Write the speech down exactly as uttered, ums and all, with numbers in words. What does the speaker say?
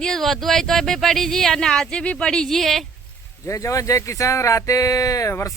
દિવસ વધુ હોય તોય બી પડી જઈએ અને આજે બી પડી જઈએ. જય જવાન જય કિસાન. રાતે વરસાદ.